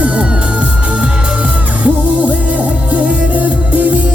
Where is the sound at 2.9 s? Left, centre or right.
Right.